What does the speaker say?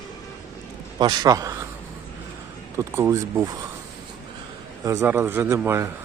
Паша. Тут колись був. А зараз вже немає.